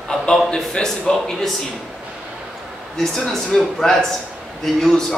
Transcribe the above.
About the festival in the city. The students will practice the use.